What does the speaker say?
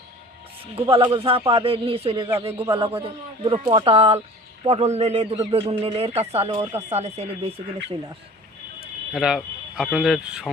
গোপালগঞ্জ যা পাবে নিয়ে চলে যাবে। গোপালগঞ্জে দুটো পটল নিলে, দুটো বেগুন নিলে, এর কাছ চালে ওর কাছ চালে চালে বেশি কিনে চলে আসে। এটা আপনাদের।